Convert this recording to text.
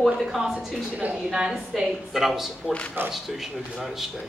Support the Constitution of the United States. That I will support the Constitution of the United States.